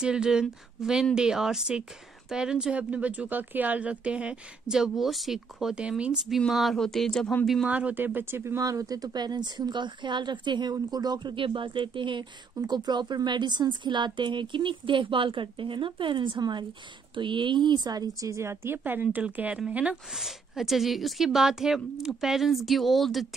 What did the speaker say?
Children when they are sick. Parents जो है अपने बच्चों का ख्याल रखते हैं जब वो सिक होते हैं, मीन्स बीमार होते हैं। जब हम बीमार होते हैं, बच्चे बीमार होते हैं, तो पेरेंट्स उनका ख्याल रखते हैं, उनको डॉक्टर के पास लेते हैं, उनको प्रॉपर मेडिसिन खिलाते हैं, कितनी देखभाल करते हैं ना पेरेंट्स हमारी। तो यही सारी चीज़ें आती है पेरेंटल केयर में, है ना। अच्छा जी, उसकी बात है, parents give all the।